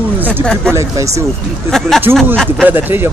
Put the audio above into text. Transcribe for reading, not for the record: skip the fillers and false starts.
People like myself. It has produced Brother Treasure.